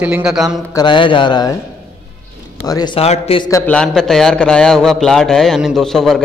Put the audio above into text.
Ceiling का काम कराया जा रहा है और ये 60-30 का प्लान पे तैयार कराया हुआ प्लाट है, यानी 200 वर्ग।